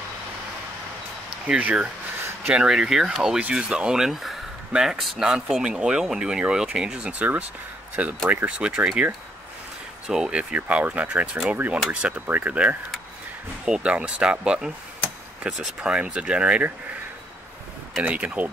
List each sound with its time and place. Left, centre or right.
1.6 s speech: right
2.5 s speech: centre
10.0 s speech: centre; by 11.8 s right
11.9 s speech: centre
18.0 s speech: centre